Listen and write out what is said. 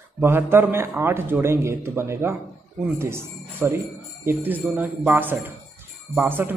72 में 8 जोड़ेंगे तो बनेगा 29, सॉरी 31 दूना 62, 62।